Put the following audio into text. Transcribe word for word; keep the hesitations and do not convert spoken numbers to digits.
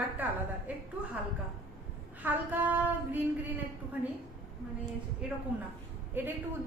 একটা আলাদা, একটু হালকা হালকা গ্রিন গ্রিন একটুখানি, মানে এরকম না, এটা একটু।